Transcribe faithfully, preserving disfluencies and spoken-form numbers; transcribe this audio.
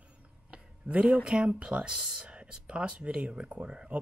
VideoCam Plus. It's pause video recorder.